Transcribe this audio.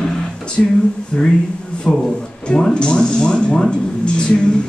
2, 3, 4. 1, 1, 1, 1, 2.